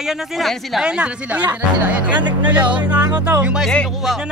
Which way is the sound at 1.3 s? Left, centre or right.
Right.